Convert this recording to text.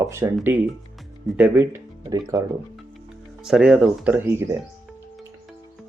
Option D David Ricardo. ಸರಿಯಾದ ಉತ್ತರ ಹೀಗಿದೆ.